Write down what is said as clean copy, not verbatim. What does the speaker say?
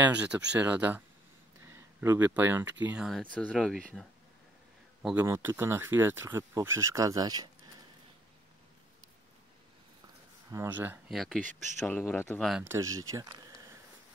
Wiem, że to przyroda. Lubię pajączki, ale co zrobić, no. Mogę mu tylko na chwilę trochę poprzeszkadzać. Może jakiejś pszczole uratowałem też życie.